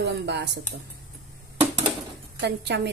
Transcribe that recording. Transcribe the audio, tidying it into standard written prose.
Dalawang baso to. Tansya.